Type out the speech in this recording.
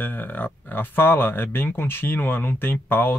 A fala é bem contínua, não tem pausa.